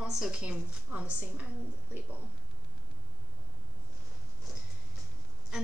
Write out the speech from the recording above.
Also came on the same island label. And